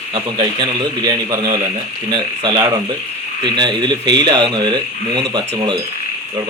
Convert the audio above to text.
അപ്പം കഴിക്കാനുള്ളത് ബിരിയാണി പറഞ്ഞ പോലെ തന്നെ, പിന്നെ സലാഡുണ്ട്. പിന്നെ ഇതിൽ ഫെയിലാകുന്നവർ 3 പച്ചമുളക്. ഇവിടെ.